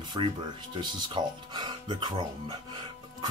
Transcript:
Freebirds. This is called the Chrome.